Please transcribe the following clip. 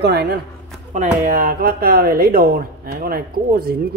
Con này nữa này. Con này các bác về lấy đồ này. Đấy, con này cũ dính.